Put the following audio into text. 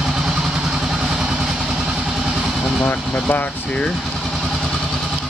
Unlock my box here.